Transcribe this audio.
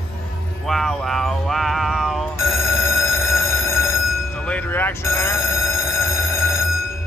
Wow, wow, wow. Delayed reaction there.